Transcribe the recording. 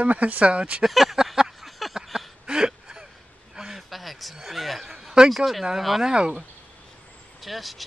A massage. One of your fags and a beer. I ain't got none, I've run out. Just